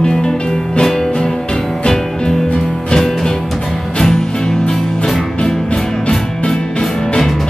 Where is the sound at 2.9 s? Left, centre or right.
Centre.